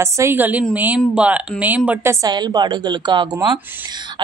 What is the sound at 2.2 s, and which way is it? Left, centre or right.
A woman's voice, right.